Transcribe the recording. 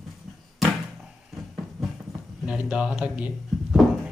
විනාඩි 17ක් ගියේ.